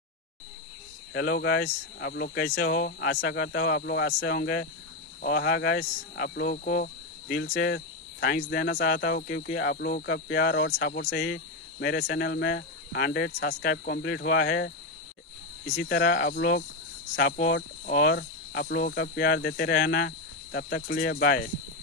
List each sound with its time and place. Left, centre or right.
1.1 s speech: left
15.8 s speech: left